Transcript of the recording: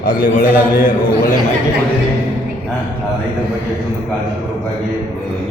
ಆಗಲಿ, ಒಳ್ಳೆಯದಾಗಲಿ. ಒಳ್ಳೆ ಮಾಹಿತಿ ಕೊಟ್ಟಿರಿ. ರೈತರ ಬಗ್ಗೆ ಎಷ್ಟೊಂದು ಕಾಳಜಿಪೂರ್ವಕವಾಗಿ.